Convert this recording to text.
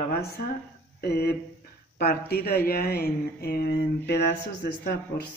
Calabaza partida ya en pedazos de esta porción.